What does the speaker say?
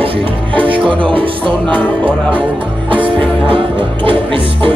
Škodou 100 na Oravu, spěchám, proto riskuju.